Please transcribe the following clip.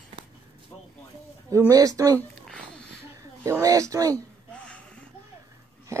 You missed me? You missed me?